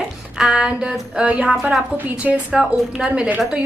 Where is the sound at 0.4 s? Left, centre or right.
Centre.